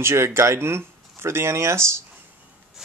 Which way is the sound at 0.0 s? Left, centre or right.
Right.